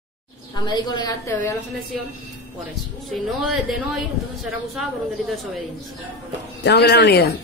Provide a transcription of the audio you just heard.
La médico legal te ve a la selección por eso. Si no, de no ir, entonces será acusada por un delito de desobediencia. Tengo que ir a la unidad.